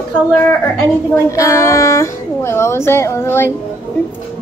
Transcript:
Color or anything like that? Wait, what was it? Was it like?